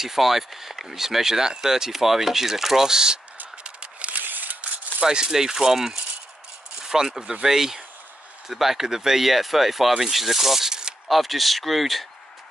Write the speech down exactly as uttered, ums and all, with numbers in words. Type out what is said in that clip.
thirty-five, let me just measure that, thirty-five inches across. Basically from the front of the V to the back of the V, yeah, thirty-five inches across. I've just screwed